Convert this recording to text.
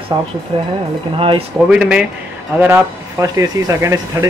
साफ़ सुथरे हैं। लेकिन हाँ, इस कोविड में अगर आप first AC, second AC, third